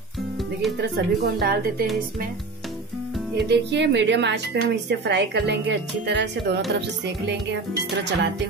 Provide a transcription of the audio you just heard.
देखिए इस तरह सभी को हम डाल देते हैं इसमें। ये देखिए मीडियम आंच पे हम इसे फ्राई कर लेंगे अच्छी तरह से, दोनों तरफ से सेक लेंगे हम इस तरह चलाते।